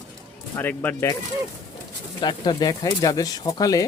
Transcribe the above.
আরেকবার ডাকটা দেখাই, যাদের সকালে।